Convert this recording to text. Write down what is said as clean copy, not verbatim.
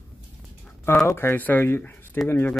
Oh, okay, so you, Steven, you're